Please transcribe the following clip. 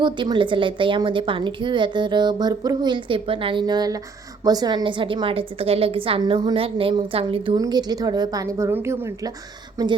होती. म्हटलं चला आता यामध्ये पाणी ठेवूया तर भरपूर होईल ते पण. आणि नळाला बसून आणण्यासाठी माठाचं तर काही लगेच आणणं होणार नाही. मग चांगली धुवून घेतली, थोडा वेळ पाणी भरून ठेवू म्हटलं म्हणजे.